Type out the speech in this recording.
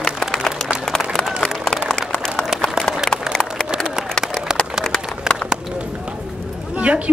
Jaki